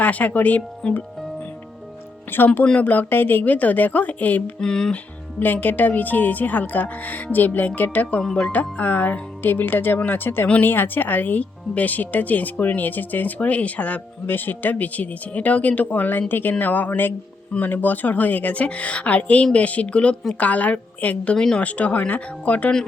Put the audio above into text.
আশা করি সম্পূর্ণ ব্লগটাই দেখবে। তো দেখো এই ব্ল্যাঙ্কেটটা বিছিয়ে দিয়েছি, হালকা যে ব্ল্যাঙ্কেটটা, কম্বলটা, আর টেবিলটা যেমন আছে তেমনই আছে। আর এই বেডশিটটা চেঞ্জ করে নিয়েছি, চেঞ্জ করে এই সাদা বেডশিটটা বিছিয়ে দিয়েছি। এটাও কিন্তু অনলাইন থেকে নেওয়া, অনেক মানে বছর হয়ে গেছে। আর এই বেডশিটগুলো কালার একদমই নষ্ট হয় না, কটন।